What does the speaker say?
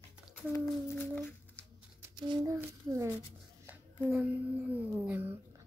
Nem nem nem nem.